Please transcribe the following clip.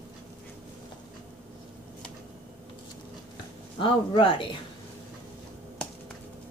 Alrighty.